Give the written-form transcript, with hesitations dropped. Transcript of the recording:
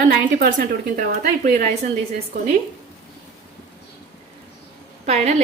90% ఉడికిన తర్వాత ఇప్పుడు ఈ రైస్ని తీసేసుకొని పైన.